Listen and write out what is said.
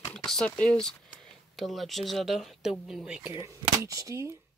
Next up is The Legend of Zelda: The Wind Waker HD.